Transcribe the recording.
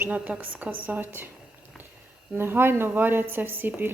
Можна так сказати. Негайно варяться всі.